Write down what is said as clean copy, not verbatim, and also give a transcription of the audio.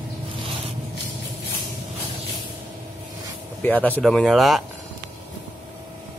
Api atas sudah menyala.